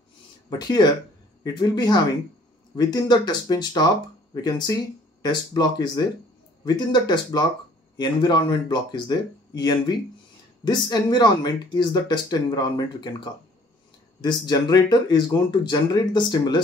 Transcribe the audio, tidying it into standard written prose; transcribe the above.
But here it will be having within the testbenchtop, we can see test block is there. Within the test block, environment block is there, ENV. This environment is the test environment we can call. This generator is going to generate the stimulus.